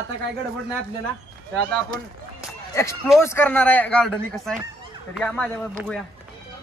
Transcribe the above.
आता काय गडबड नाही आपल्याला. तर आता आपण एक्सप्लोर करणार आहे गार्डन कसं आहे, तर या माझ्यावर बघूया.